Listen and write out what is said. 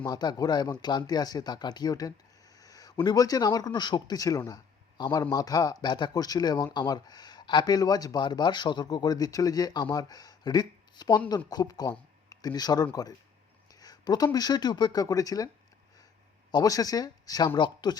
মাথা ঘোরা এবং ক্লান্তি আসে তা কাটিয়ে ওঠেন। উনি বলছেন, আমার কোনো শক্তি ছিল না, আমার মাথা ব্যথা করছিল এবং আমার অ্যাপেল ওয়াচ বারবার সতর্ক করে দিচ্ছিল যে আমার হৃদস্পন্দন খুব কম। তিনি স্মরণ করেন, প্রথম বিষয়টি উপেক্ষা করেছিলেন। অবশেষে শ্যাম রক্ত।